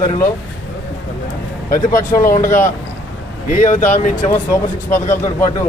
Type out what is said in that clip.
ప్రతిపక్షంలో ఉండగా ఏ అయితే హామీ ఇచ్చామో సూపర్ 6 పథకాలతో పాటు.